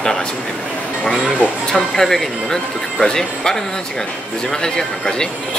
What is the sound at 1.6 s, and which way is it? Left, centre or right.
Speech, centre.